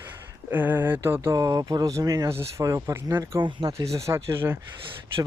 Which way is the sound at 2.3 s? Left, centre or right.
Right.